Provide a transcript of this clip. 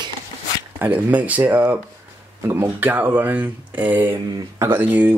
I got the mic set up, I got Elgato running, I got the new